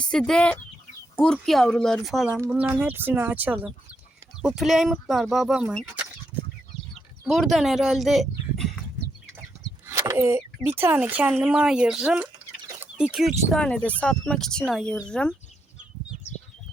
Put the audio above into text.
De gurk yavruları falan. Bunların hepsini açalım. Bu Plymouth'lar babamın. Buradan herhalde bir tane kendime ayırırım. 2-3 tane de satmak için ayırırım.